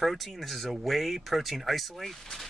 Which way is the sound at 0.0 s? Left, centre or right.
Centre.